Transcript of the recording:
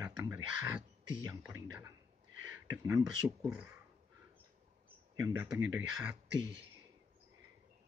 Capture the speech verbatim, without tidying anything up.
Datang dari hati yang paling dalam. Dengan bersyukur yang datangnya dari hati.